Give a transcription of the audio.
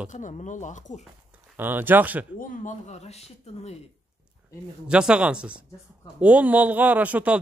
Кана, мына акур. Жакшы. 10 малга рассчитанный эме кылып жасагансыз. Жасаткан. 10 малга расчет алып.